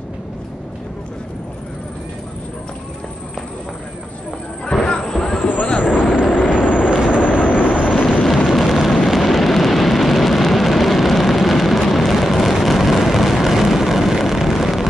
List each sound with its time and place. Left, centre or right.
4.8 s music: centre
5.7 s a sound: left
6.3 s vehicle: left
6.9 s vehicle: right
7.2 s vehicle: left
8.5 s vehicle: centre